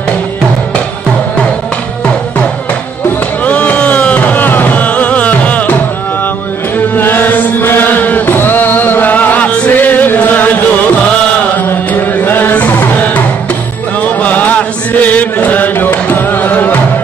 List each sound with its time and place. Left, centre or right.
3.4 s music: left
7.0 s chant: left
11.5 s chant: left
12.5 s music: left
14.2 s chant: left